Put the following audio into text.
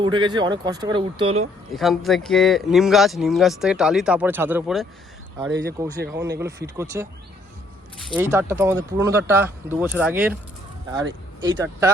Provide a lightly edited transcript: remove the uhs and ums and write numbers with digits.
উঠে গেছি, অনেক কষ্ট করে উঠতে হলো। এখান থেকে নিম গাছ, নিম গাছ থেকে টালি, তারপরে ছাদের উপরে। আর এই যে কৌশিক এখন এগুলো ফিট করছে। এই তারটা তো আমাদের পুরোনো তারটা, 2 বছর আগের। আর এই তারটা।